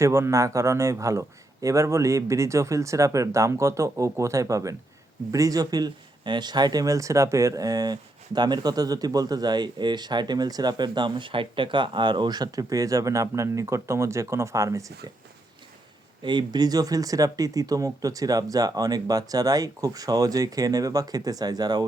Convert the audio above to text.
সেবন না করানোই ভালো। এবার বলি ব্রিজোফিল সিরাপের দাম কত ও কোথায় পাবেন। ব্রিজোফিল 60 ml সিরাপের দামের কথা যদি বলতে যাই, এই 60 ml সিরাপের দাম 60 টাকা, আর ঔষধটি পেয়ে যাবেন আপনার নিকটতম যে কোনো ফার্মেসিতে। এই ব্রিজোফিল সিরাপটি তিতমুক্ত সিরাপ, যা অনেক বাচ্চারাই খুব সহজেই খেয়ে নেবে বা খেতে চায় যারা।